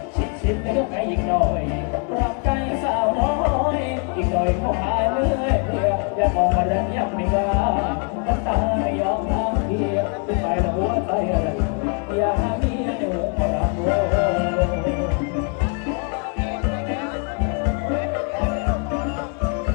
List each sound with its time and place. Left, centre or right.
0.5 s speech: centre
2.1 s music: centre
17.8 s music: centre